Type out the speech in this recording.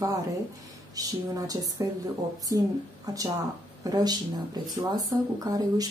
Și în acest fel obțin acea rășină prețioasă cu care își